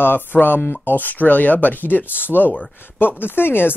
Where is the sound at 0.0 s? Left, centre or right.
Left.